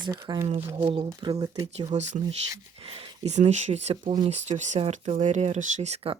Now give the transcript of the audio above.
Хай йому в голову прилетить, його знищить. І знищується повністю вся артилерія рашистська.